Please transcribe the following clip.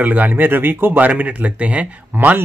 लगाने में रवि को 12 मिनट लगते हैं। मान।